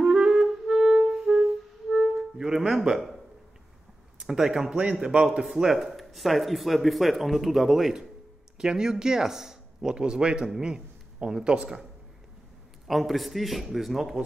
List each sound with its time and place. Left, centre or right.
0.0 s clarinet: centre
1.9 s music: centre
4.2 s speech: centre
5.4 s speech: centre
12.8 s speech: centre